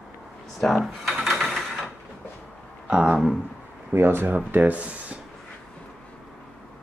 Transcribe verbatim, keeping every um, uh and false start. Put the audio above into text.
Start. Um, we also have this.